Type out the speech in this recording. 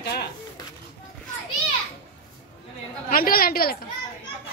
అంటుకోలే అంటుకోలేక.